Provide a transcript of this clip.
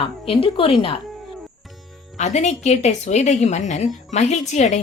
என்று கூறினார். அதனை கேட்ட சுவேதகி மன்னன் மகிழ்ச்சி.